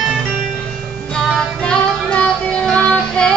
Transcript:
Knock, knock, knocking on.